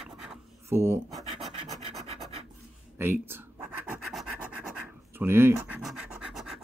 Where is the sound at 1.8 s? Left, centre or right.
Centre.